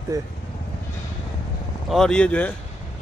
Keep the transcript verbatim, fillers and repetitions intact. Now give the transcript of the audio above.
और ये जो है।